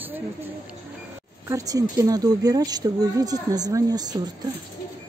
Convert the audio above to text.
Картинки надо убирать, чтобы увидеть название сорта.